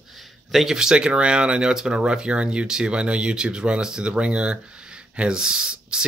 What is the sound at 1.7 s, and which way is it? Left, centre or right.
Speech, centre.